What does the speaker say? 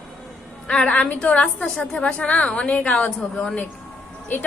আর আমি তো রাস্তার সাথে বাসা না, অনেক আওয়াজ হবে অনেক। এটা।